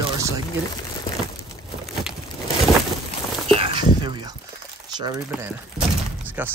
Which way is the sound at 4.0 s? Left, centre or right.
Centre.